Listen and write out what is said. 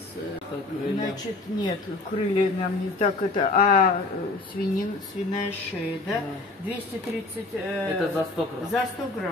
Значит, нет, крылья нам не так это, а свиная шея, да? Да. 230. Это за 100 грамм. За 100 грамм.